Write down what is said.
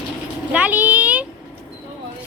લાલી.